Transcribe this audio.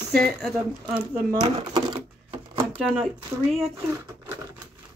Scent of the month. I've done like 3, I think.